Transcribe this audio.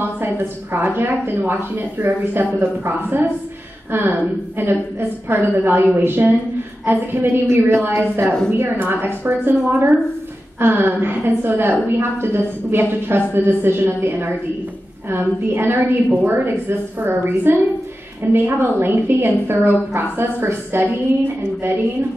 Alongside this project and watching it through every step of the process, and as part of the evaluation, as a committee, we realized that we are not experts in water, and so that we have to trust the decision of the NRD. The NRD board exists for a reason, and they have a lengthy and thorough process for studying and vetting.